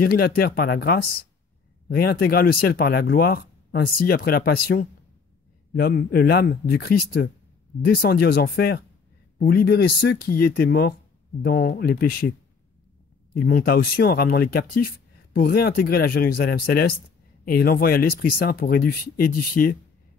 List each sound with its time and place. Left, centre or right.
0.0 s speech: left
13.3 s speech: left